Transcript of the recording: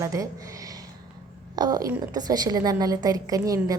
അപ്പോൾ ഇന്നത്തെ സ്പെഷ്യൽ എന്ന് പറഞ്ഞാൽ തരിക്കഞ്ഞിയുണ്ട്.